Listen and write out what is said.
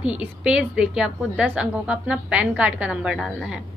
ही space देके आपको 10 अंकों का अपना पैन कार्ड का नंबर डालना है।